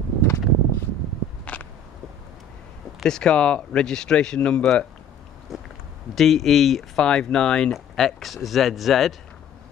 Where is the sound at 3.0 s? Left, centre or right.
Centre.